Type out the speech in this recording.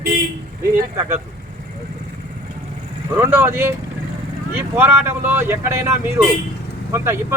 మీరు వెనక్కి తగ్గద్దు. రెండవది, ఈ పోరాటంలో ఎక్కడైనా మీరు కొంత ఇబ్బంది.